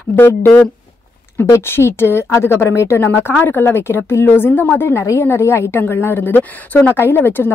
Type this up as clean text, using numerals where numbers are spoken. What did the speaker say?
Bed, bedsheet, அதுக்கப்புறமேட்டு நம்ம காருக்கெல்லாம் வைக்கிற பில்லோஸ், இந்த மாதிரி நிறைய நிறைய ஐட்டங்கள்லாம் இருந்தது. ஸோ நான் கையில் வச்சிருந்த